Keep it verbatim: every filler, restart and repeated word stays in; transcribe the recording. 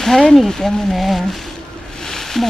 자연이기 때문에. 뭐.